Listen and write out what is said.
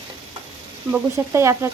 बघू शकता या.